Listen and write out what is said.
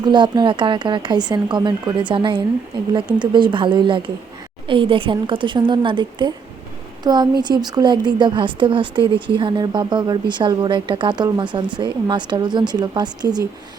এগুলো আপনারা কারা কারা খাইছেন কমেন্ট করে জানাইন, এগুলা কিন্তু বেশ ভালোই লাগে। এই দেখেন কত সুন্দর না দেখতে। তো আমি চিপসগুলো একদিক দিয়ে ভাজতে ভাজতেই দেখি হানের বাবা আবার বিশাল বড় একটা কাতল মাছ আনছে। এই মাছটার ওজন ছিল 5 কেজি।